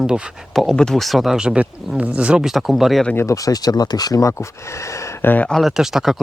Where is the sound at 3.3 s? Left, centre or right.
Left.